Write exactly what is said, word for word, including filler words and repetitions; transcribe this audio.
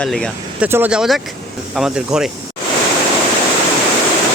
লেগা। তো চলো যাওয়া যাক আমাদের ঘরে।